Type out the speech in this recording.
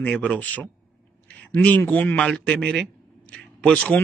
Tenebroso, ningún mal temeré, pues